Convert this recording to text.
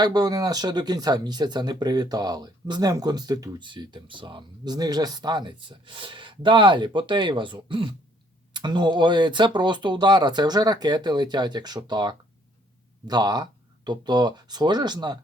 Як би вони нас ще до кінця місяця не привітали. З Днем Конституції тим самим. З них же станеться. Далі, по Тейвазу. Ну, це просто удар, а це вже ракети летять, якщо так. Да. Тобто, схоже ж на.